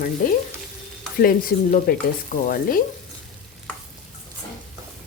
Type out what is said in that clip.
అండి. ఫ్లేమ్ సిమ్లో పెట్టేసుకోవాలి.